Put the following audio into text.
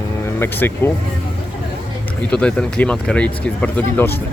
Meksyku. I tutaj ten klimat karaibski jest bardzo widoczny.